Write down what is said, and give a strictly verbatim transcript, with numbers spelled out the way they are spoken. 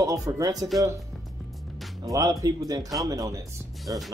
On Fragrantica, a lot of people didn't comment on this. There's